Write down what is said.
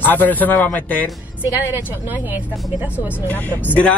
Ah, pero eso me va a meter. Siga derecho, no es en esta, porque esta sube, sino en la próxima.